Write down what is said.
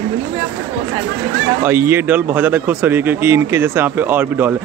और ये डॉल बहुत ज़्यादा खूबसूरत है क्योंकि इनके जैसे यहाँ पे और भी डॉल है।